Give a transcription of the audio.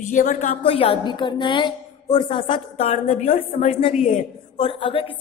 ये वर्क आपको याद भी करना है और साथ साथ उतारना भी और समझना भी है। और अगर किसी